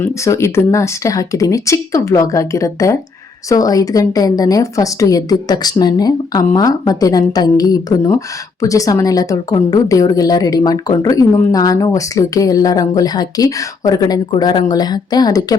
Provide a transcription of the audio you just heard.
So ಇದನ್ನ ಅಷ್ಟೇ ಹಾಕಿದ್ದೀನಿ. ಚಿಕ್ಕ ವ್ಲಾಗ್ ಆಗಿರುತ್ತೆ. ಸೊ 5 ಗಂಟೆಯಿಂದನೇ ಫಸ್ಟು ಎದ್ದಿದ ತಕ್ಷಣನೇ ಅಮ್ಮ ಮತ್ತು ನನ್ನ ತಂಗಿ ಇಬ್ರು ಪೂಜೆ ಸಾಮಾನೆಲ್ಲ ತೊಳ್ಕೊಂಡು ದೇವ್ರಿಗೆಲ್ಲ ರೆಡಿ ಮಾಡಿಕೊಂಡ್ರು. ಇನ್ನು ನಾನು ಹೊಸ್ಲಿಗೆ ಎಲ್ಲ ರಂಗೋಲಿ ಹಾಕಿ ಹೊರಗಡೆ ಕೂಡ ರಂಗೋಲಿ ಹಾಕ್ತೆ. ಅದಕ್ಕೆ.